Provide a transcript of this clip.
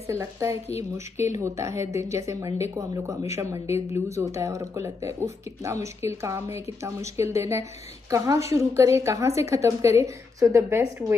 ऐसे लगता है कि मुश्किल होता है दिन, जैसे मंडे को हम लोग को हमेशा मंडे ब्लूज़ होता है और हमको लगता है उफ कितना मुश्किल काम है, कितना मुश्किल दिन है, कहाँ शुरू करें कहाँ से ख़त्म करें। So the best way.